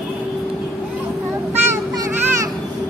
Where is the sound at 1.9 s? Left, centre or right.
Right.